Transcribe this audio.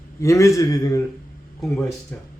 이미지 리딩을 공부하시죠.